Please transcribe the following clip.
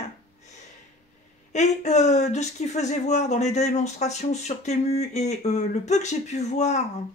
Et de ce qu'il faisait voir dans les démonstrations sur Temu et le peu que j'ai pu voir.